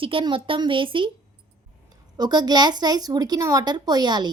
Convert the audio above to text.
Chicken మొత్తం వేసి ఒక గ్లాస్ రైస్ ఉడికిన వాటర్ పోయాలి.